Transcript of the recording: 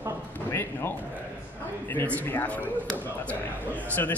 Wait, no. It needs to be after. That's right. So this.